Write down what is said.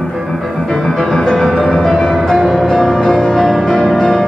(no speech)